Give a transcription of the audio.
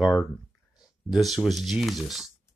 Garden. This was Jesus.